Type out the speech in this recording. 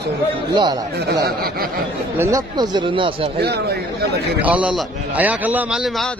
لا لا لا لا، لا تنزل الناس يا أخي. الله الله، حياك الله معلم عادل.